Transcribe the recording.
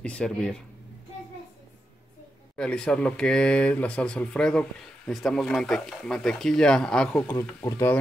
Y servir. Realizar lo que es la salsa Alfredo, necesitamos mantequilla, ajo cortado.